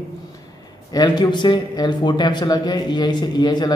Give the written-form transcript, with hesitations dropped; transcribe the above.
L cube से L 4 times चला गया, EI से EI चला।